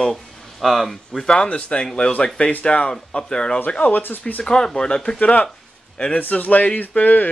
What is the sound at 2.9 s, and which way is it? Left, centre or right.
Speech, centre.